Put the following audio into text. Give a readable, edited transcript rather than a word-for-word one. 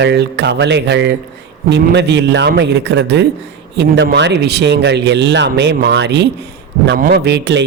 கவலைகள், நிம்மதி இல்லாமல் இருக்கிறது, இந்த மாதிரி விஷயங்கள் எல்லாமே மாறி நம்ம வீட்டில்.